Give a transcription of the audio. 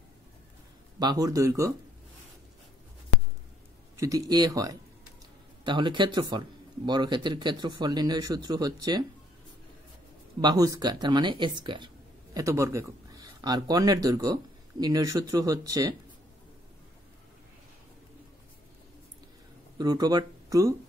বাহুর দৈর্ঘ্য যদি এ হয় তাহলে ক্ষেত্রফল, বর্গক্ষেত্রের ক্ষেত্রফল নির্ণয়ের সূত্র হচ্ছে বাহু স্কয়ার, তার মানে এ স্কয়ার, এত বর্গ একক। আর কর্ণের দৈর্ঘ্য নির্ণয়ের সূত্র হচ্ছে √2।